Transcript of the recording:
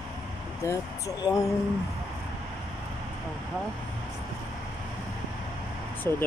That one. So the